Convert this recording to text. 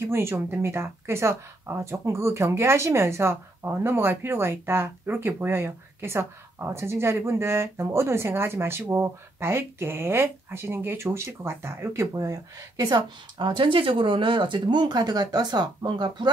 기분이 좀 듭니다. 그래서 조금 그거 경계하시면서 넘어갈 필요가 있다. 이렇게 보여요. 그래서 천칭자리 분들 너무 어두운 생각하지 마시고 밝게 하시는 게 좋으실 것 같다. 이렇게 보여요. 그래서 전체적으로는 어쨌든 Moon 카드가 떠서 뭔가 불안